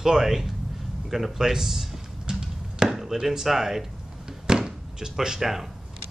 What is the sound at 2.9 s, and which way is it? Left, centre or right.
Chop, centre.